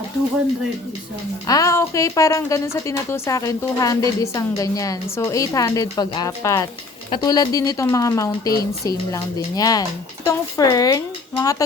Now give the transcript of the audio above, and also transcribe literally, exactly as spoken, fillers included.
two hundred isang. Ah, okay. Parang ganun sa tinato sa akin. two hundred isang ganyan. So, eight hundred pag apat. Katulad din itong mga mountain, same lang din yan. Itong fern, mga